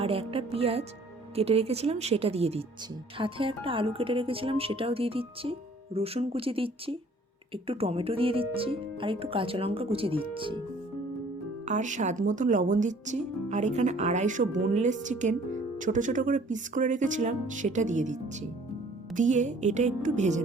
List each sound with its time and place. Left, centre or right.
0.0 s speech: centre
11.6 s speech: centre